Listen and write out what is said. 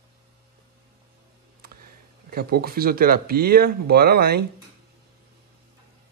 Daqui a pouco fisioterapia, bora lá, hein?